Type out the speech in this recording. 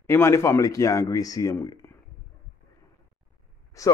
Him and the family can't agree same way. So